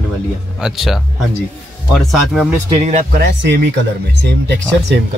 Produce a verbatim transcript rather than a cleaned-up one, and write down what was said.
वाली है। अच्छा। हाँ जी, और साथ में हमने स्टीयरिंग रैप करा है सेम ही कलर में, same texture same colour.